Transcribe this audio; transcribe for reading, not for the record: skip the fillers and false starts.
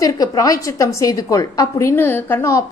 பிராயச்சித்தம் செய்து கொள் அப்படின்னு கண்ணா.